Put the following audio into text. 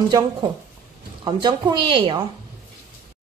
검정콩이에요.